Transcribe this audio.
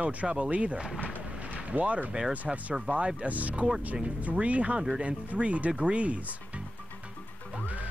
No trouble either. Water bears have survived a scorching 303 degrees.